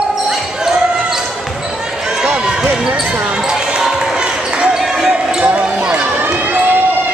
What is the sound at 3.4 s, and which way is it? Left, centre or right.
Basketball bounce, centre.